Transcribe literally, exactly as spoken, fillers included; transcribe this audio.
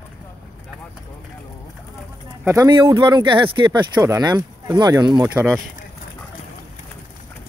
Hát a mi udvarunk ehhez képest csoda, nem? Ez nagyon mocsaras.